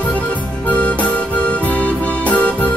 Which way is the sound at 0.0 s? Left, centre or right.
Centre.